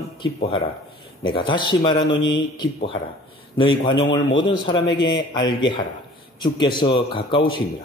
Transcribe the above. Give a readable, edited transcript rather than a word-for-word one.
기뻐하라. 내가 다시 말하노니 기뻐하라. 너희 관용을 모든 사람에게 알게 하라. 주께서 가까우시니라.